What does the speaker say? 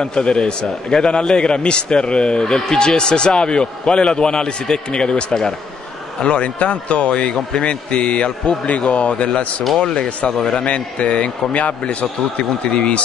Santa Teresa. Gaetano Allegra, mister del PGS Savio, qual è la tua analisi tecnica di questa gara? Allora, intanto i complimenti al pubblico dell'AS Volley, che è stato veramente encomiabile sotto tutti i punti di vista.